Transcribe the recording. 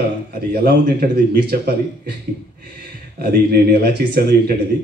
అది ఎలా ఉంది ఏంటనేది మీరు చెప్పాలి, అది నేను ఎలా చేశాను ఏంటనేది.